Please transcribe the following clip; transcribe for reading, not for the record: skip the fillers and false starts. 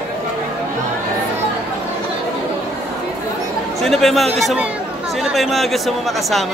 Sino pa yung mga gusto mo? Sino pa yung mga gusto mo makasama?